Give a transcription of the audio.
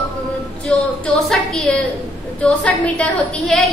64 metre होती है।